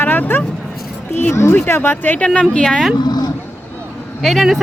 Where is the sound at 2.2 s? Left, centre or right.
Centre.